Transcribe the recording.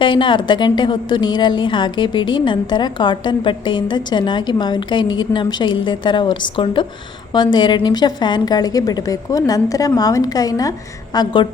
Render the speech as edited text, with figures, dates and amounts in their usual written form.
ಕಾಯಿನ ಅರ್ಧ ಗಂಟೆ ಹೊತ್ತು ನೀರಲ್ಲಿ ಹಾಗೆ ಬಿಡಿ. ನಂತರ ಕಾಟನ್ ಬಟ್ಟೆಯಿಂದ ಚೆನ್ನಾಗಿ ಮಾವಿನಕಾಯಿ ನೀರಿನ ಅಂಶ ಇಲ್ಲದೆ ಥರ ಒರೆಸ್ಕೊಂಡು ಒಂದು 2 ನಿಮಿಷ ಫ್ಯಾನ್ ಗಾಳಿಗೆ ಬಿಡಬೇಕು. ನಂತರ ಮಾವಿನಕಾಯಿನ ಆ ಗೊಟ್ಟು.